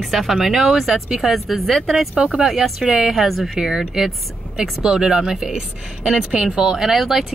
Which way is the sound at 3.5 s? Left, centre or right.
Centre.